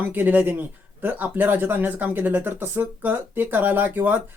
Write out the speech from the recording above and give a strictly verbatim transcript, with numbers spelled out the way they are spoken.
केलेलं आहे त्यांनी, तर आपल्या राज्यात आणण्याचं काम केलेलं आहे. तर तसं क ते करायला किंवा.